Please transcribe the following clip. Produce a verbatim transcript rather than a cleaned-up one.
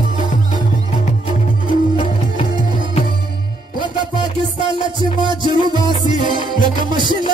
ورته پاکستان له چې مهاجر وباسي لکه ماشین.